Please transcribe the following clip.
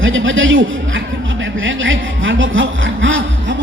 ใครจะไปจะอยู่ อัดขึ้นมาแบบแรงๆ ผ่านภูเขาอัดมา